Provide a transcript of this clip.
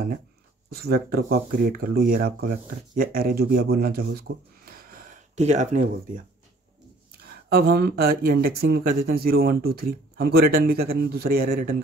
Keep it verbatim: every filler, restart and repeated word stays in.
है, उस वेक्टर को आप क्रिएट कर लो। ये रहा आपका वेक्टर या एरे, जो भी आप बोलना चाहो उसको, ठीक है। आपने ये बोल दिया। अब हम ये इंडेक्सिंग में कर देते हैं zero one two three. हमको रिटर्न भी क्या करना है, दूसरी एरे रिटर्न।